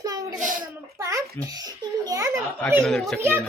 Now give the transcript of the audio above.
ಮಾಡ್ಬಿಟ್ಟಿದ್ದಾರೆ ನಮ್ಮಪ್ಪ. ಹಿಂಗೆ ನಮ್ಮಪ್ಪ. ಹಾಕಿ ಒಂದೆರಡು ಚಕ್ಲಿನ.